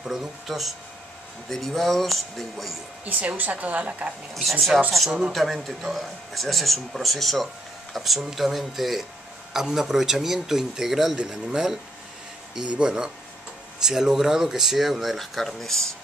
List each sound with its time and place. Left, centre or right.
0.0 s speech: centre
3.1 s a woman's voice: right
4.3 s speech: centre
12.5 s speech: centre